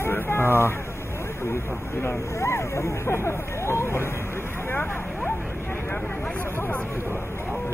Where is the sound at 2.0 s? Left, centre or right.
Left.